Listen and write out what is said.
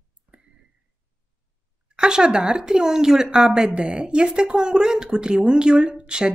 Așadar, triunghiul ABD este congruent cu triunghiul